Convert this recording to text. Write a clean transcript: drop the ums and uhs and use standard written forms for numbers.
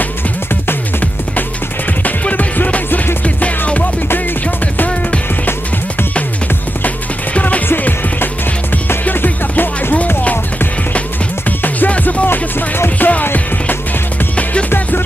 With the bass, with the bass, gonna kick it down. Robbie D coming through. Gonna mix it. Gonna keep that vibe raw. Shout out to Marcus, mate, hold tight. Just down to the